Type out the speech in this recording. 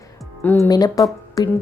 మినప పిండి.